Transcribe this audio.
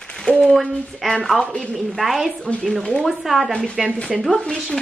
Und auch eben in weiß und in rosa, damit wir ein bisschen durchmischen